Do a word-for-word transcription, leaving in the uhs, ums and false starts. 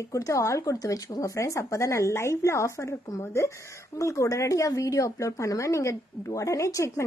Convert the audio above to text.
கொடுத்து ஆல் கொடுத்து வச்சுக்கோங்க ஃப்ரெண்ட்ஸ். அப்போ தான் நான் லைவ்ல ஆஃபர் இருக்கும்போது உங்களுக்கு உடனடியாக வீடியோ அப்லோட் பண்ணுவேன். நீங்கள் உடனே செக் பண்ணி.